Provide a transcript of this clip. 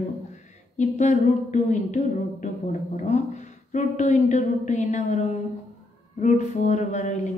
இப்போ √2 இன்ட்டு √2 போட போகிறோம். √2 இன்ட்டு √2 என்ன வரும்? √4 வரும் இல்லைங்களா?